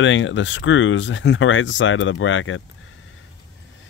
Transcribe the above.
Putting the screws in the right side of the bracket.